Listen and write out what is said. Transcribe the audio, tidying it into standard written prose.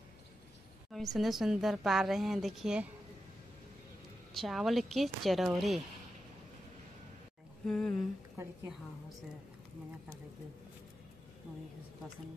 Mummy सुंदर सुंदर पार रहे हैं, देखिए चावल के चरौरी। करके हाँ से मजा कर रही पसंद।